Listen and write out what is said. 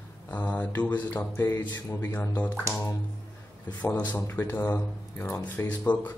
Do visit our page, mobigyaan.com. You can follow us on Twitter. You're on Facebook.